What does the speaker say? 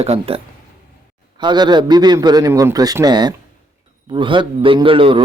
ಬೇಕಂತೆ. ಹಾಗಾದರೆ BBMP ನಿಮ್ಗೊಂದು ಪ್ರಶ್ನೆ, ಬೃಹತ್ ಬೆಂಗಳೂರು.